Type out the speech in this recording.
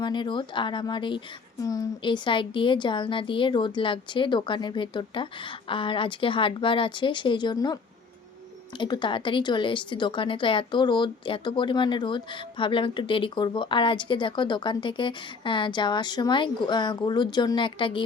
রোদ, আর আমার এই সাইড দিয়ে জানলা দিয়ে রোদ লাগছে দোকানের ভেতরটা। আর আজকে হাটবার আছে, সেই জন্য একটু তাড়াতাড়ি চলে এসেছি দোকানে। তো এত রোদ, এত পরিমাণে রোদ, ভাবলাম একটু দেরি করব। আর আজকে দেখো দোকান থেকে যাওয়ার সময় গুলুর জন্য একটা গিফট।